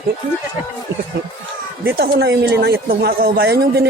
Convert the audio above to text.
Dito ako namimili ng itlog, mga kababayan. Yung binili